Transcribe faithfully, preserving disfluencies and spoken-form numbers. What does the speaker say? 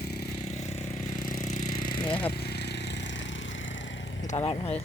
เนี่ยครับ อันตรายมากเลย